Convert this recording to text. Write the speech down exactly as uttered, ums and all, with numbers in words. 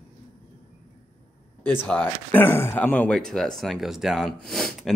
It's hot. I'm gonna wait till that sun goes down. And